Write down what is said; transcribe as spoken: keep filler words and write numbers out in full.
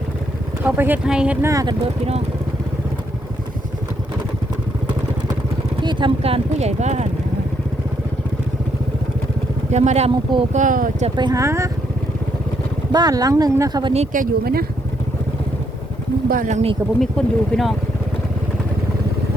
เขาไปเฮ็ดไฮเฮ็ดหน้ากันเบิดพี่น้อง ที่ทำการผู้ใหญ่บ้าน เดี๋ยวมาดามโมโพก็จะไปหา บ้านหลังหนึ่งนะคะ วันนี้แกอยู่ไหมนะ บ้านหลังนี้ก็บ่มีคนอยู่พี่น้อง